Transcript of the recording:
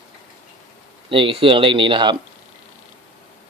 เลขเครื่องเลขนี้นะครับ